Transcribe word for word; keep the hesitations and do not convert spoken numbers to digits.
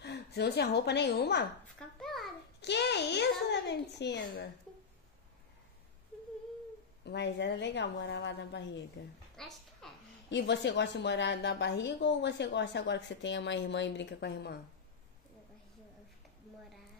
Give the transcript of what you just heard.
Você não tinha roupa nenhuma? Eu ficava pelada. Que isso, Valentina? Mas era legal morar lá na barriga. Acho que é. E você gosta de morar na barriga ou você gosta agora que você tem uma irmã e brinca com a irmã? Eu gosto de ficar, morar.